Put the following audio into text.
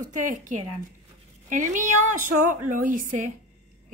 Ustedes quieran. El mío yo lo hice.